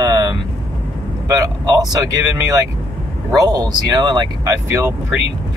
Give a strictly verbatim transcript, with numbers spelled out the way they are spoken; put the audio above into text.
Um, but also giving me like roles, you know, and like I feel pretty.